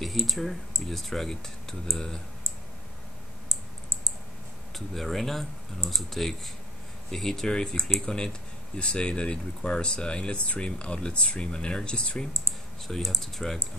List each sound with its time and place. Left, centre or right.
0.0 s speech: centre
3.4 s typing: right
4.7 s speech: centre; by 12.3 s left
12.8 s speech: centre